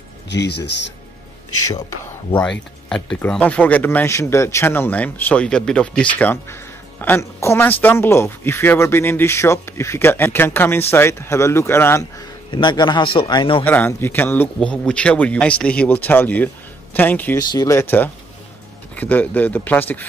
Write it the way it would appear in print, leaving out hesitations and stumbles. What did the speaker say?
Jesus shop right at the ground. Don't forget to mention the channel name so you get a bit of discount. And comments down below if you ever been in this shop. If you can come inside, have a look around. You're not gonna hustle, I know around. You can look whichever you nicely, he will tell you. Thank you, see you later. The plastic.